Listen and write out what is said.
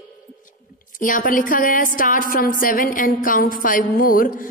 यहाँ पर लिखा गया है start from 7 and count 5 more.